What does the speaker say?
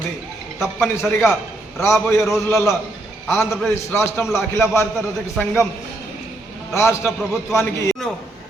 తప్పనిసరిగా రాబోయే రోజులలో ఆంధ్రప్రదేశ్ రాష్ట్రంలో అఖిల భారత రజక సంఘం రాష్ట్ర ప్రభుత్వానికి.